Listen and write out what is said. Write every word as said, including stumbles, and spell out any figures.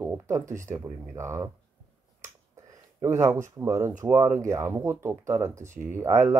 없다는 뜻이 돼버립니다. 여기서 하고 싶은 말은 좋아하는 게 아무것도 없다는 뜻이 I.